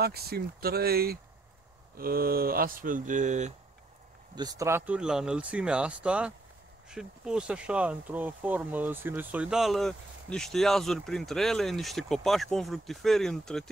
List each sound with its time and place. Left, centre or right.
0.0 s speech: right
4.4 s speech: centre